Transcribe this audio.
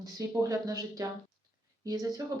свій погляд на життя. І за цього.